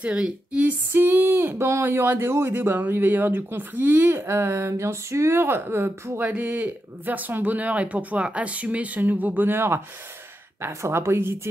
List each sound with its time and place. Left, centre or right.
0.0 s speech: centre; by 11.3 s right